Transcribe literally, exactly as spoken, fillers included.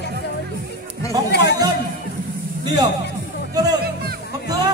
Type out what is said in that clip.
Bóng ngoài sân, điểm cho đội Cẩm Giữa.